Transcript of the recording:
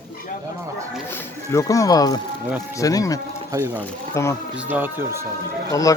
Lokum mu abi? Evet. Senin mi? Hayır abi. Tamam. Biz dağıtıyoruz sadece. Allah.